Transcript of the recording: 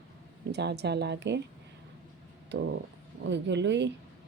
যা যা লাগে তো ওইগুলোই।